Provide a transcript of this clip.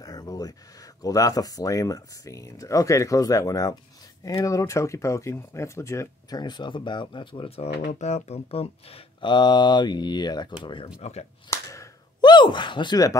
Iron Bully. Kuldotha Flame Fiend. Okay, to close that one out. And a little Tokey Pokey. That's legit. Turn yourself about. That's what it's all about. Bum, bum. Yeah, that goes over here. Okay. Woo! Let's do that.